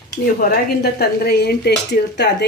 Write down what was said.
ನೀವು ಹೊರಗಿಂದ ತಂದರೆ ಏನು ಟೇಸ್ಟ್ ಇರುತ್ತೋ ಅದೇ.